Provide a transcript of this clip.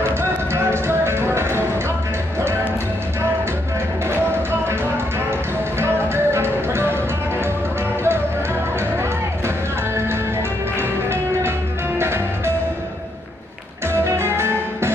When the clock strikes one, we're gonna rock around the clock tonight. We're gonna rock, rock, rock till the broad daylight. We're gonna rock around the clock tonight.